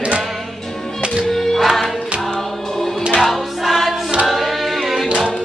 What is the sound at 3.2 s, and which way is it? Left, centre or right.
Choir, centre.